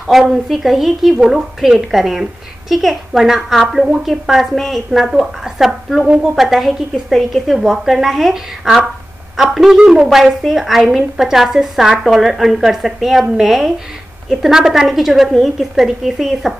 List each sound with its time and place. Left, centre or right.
0.0 s a woman's voice: centre
6.0 s speech: centre
6.3 s a woman's voice: centre